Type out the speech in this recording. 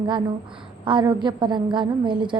ఆరోగ్యపరంగాను మేలు.